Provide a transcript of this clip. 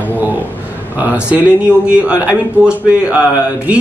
वो सेलें नहीं होंगी, I mean post पे।